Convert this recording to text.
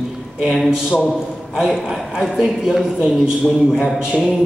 And so I think the other thing is when you have change.